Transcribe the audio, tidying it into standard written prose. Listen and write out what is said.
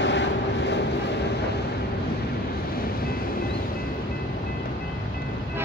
(no speech)